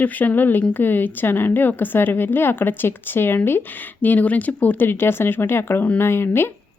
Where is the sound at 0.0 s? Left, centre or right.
Left.